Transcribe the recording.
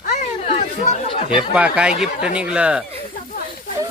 हे पा, काय गिफ्ट निघलं.